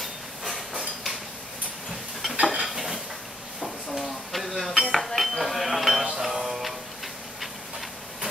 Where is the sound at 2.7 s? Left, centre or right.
Centre.